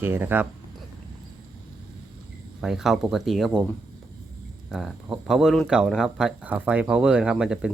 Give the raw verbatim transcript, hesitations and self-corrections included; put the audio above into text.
เคนะครับ ไฟเข้าปกติครับผม อ่า power รุ่นเก่านะครับไฟไฟ power นะครับ มันจะเป็น